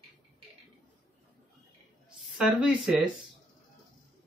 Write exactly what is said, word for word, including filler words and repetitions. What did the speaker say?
Services.